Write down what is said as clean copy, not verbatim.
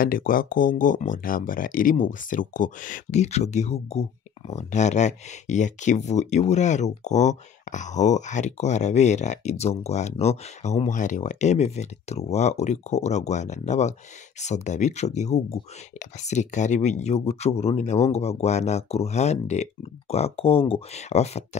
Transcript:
Rwa Kongo mu ntambara iri mu buseruko bw'ico gihugu mu ntara ya Kivu y'uburaruko, aho hariko harabera izo ngwano, aho umuhari wa M23 uriko uragwana n'abasoda b'ico gihugu. Abasirikari b'igihugu c'Uburundi nabo ngo bagwana ku ruhande rwa Kongo abafata.